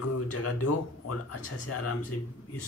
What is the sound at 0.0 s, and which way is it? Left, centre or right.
A man's voice, left.